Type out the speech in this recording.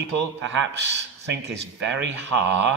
People perhaps think is very hard.